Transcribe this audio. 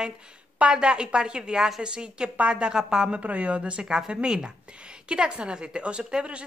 Πάντα υπάρχει διάθεση και πάντα αγαπάμε προϊόντα σε κάθε μήνα. Κοιτάξτε να δείτε, ο Σεπτέμβριος.